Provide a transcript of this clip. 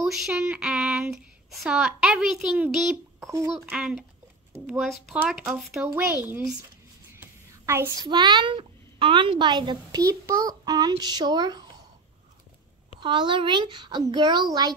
Ocean and saw everything deep, cool, and was part of the waves. I swam on by the people on shore hollering, a girl like.